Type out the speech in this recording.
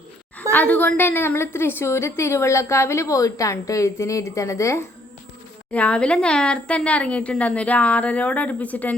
അതുകൊണ്ട് തന്നെ നമ്മൾ തൃശ്ശൂർ തിരുവുള്ളക്കാവിൽ പോയിട്ടാണ് കേട്ടോ എഴുത്തിന് ഇരുത്തണത്. രാവിലെ നേരത്തെ തന്നെ ഇറങ്ങിയിട്ടുണ്ടായിരുന്നു. ഒരു 6:30 അടുപ്പിച്ചിട്ട് തന്നെ.